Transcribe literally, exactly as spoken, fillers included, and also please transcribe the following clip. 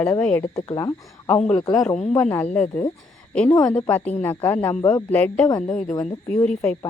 அளவை எடுத்துக்கலாம். அவங்களுக்கெல்லாம் ரொம்ப நல்லது. இன்னும் வந்து பார்த்திங்கனாக்கா நம்ம பிளட்டை வந்து இது வந்து ப்யூரிஃபை.